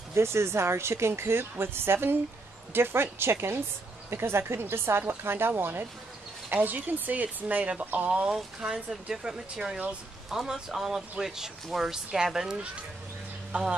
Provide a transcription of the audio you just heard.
This is our chicken coop with 7 different chickens because I couldn't decide what kind I wanted. As you can see, it's made of all kinds of different materials, almost all of which were scavenged.